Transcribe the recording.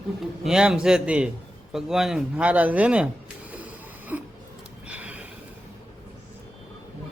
એમ છે તે ભગવાન હારા છે ને.